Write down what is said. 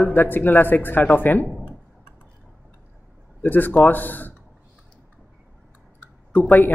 That signal as x hat of n, which is cos 2 pi.